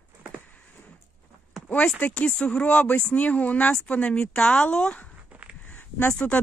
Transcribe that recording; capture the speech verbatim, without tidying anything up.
Ось такі сугроби снігу у нас понамітало. У нас тут.